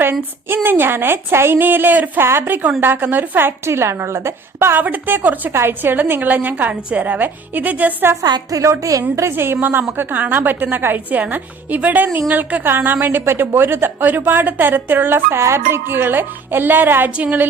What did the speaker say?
Friends, ഇന്ന് ഞാൻ ചൈനയിലെ ഒരു ഫാബ്രിക് ഉണ്ടാക്കുന്ന ഒരു ഫാക്ടറിയിലാണുള്ളത്. അപ്പൊ അവിടുത്തെ കുറച്ച് കാഴ്ചകൾ നിങ്ങളെ ഞാൻ കാണിച്ചു തരാവേ. ഇത് ജസ്റ്റ് ആ ഫാക്ടറിയിലോട്ട് എൻട്രി ചെയ്യുമ്പോൾ നമുക്ക് കാണാൻ പറ്റുന്ന കാഴ്ചയാണ്. ഇവിടെ നിങ്ങൾക്ക് കാണാൻ വേണ്ടി പറ്റും ഒരുപാട് തരത്തിലുള്ള ഫാബ്രിക്കുകൾ എല്ലാ രാജ്യങ്ങളിലും.